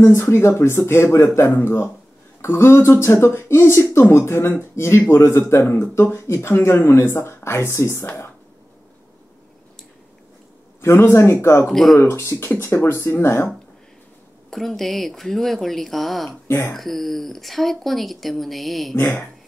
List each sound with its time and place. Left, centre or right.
0.0 s speech: left
10.8 s speech: left
11.7 s speech: centre
12.0 s speech: left
14.5 s speech: centre
16.3 s speech: left
16.7 s speech: centre